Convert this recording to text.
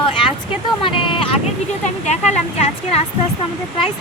আজকে তো মানে আগের ভিডিওতে আমি দেখালাম যে আজকে আস্তে আস্তে আমাদের প্রায়।